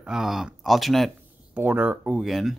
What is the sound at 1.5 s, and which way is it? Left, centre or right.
Speech, right.